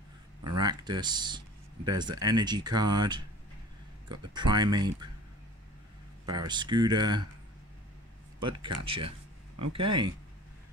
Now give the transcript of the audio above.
Maractus. There's the energy card. Got the Primeape, Barraskewda, Budcatcher. Okay.